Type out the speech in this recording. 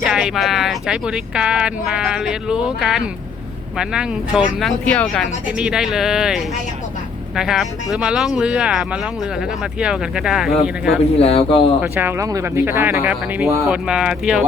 ใจมาใช้บริการมาเรียนรู้กัน มานั่งชมนั่งเที่ยวกันที่นี่ได้เลย นะครับ หรือมาล่องเรือมาล่องเรือแล้วก็มาเที่ยวกันก็ได้นี่นะครับ เมื่อปีที่แล้วก็ พอเช้าล่องเรือแบบนี้ก็ได้นะครับ อันนี้มีคนมาเที่ยว